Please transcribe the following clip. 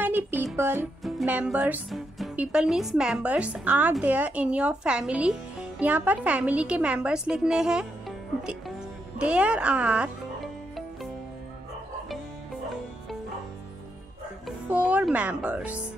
Many people, members, people means members, are there in your family? यहाँ पर family के members लिखने हैं। There are 4 members.